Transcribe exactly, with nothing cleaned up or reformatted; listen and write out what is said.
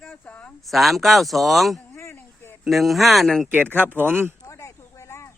เก้าสอง สามเก้าสอง หนึ่งห้าหนึ่งเจ็ด หนึ่งห้าหนึ่งเจ็ดครับผม โทรได้ทุกเวลา